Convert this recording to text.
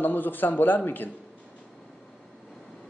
Namoz o'qisam bo'larmikin?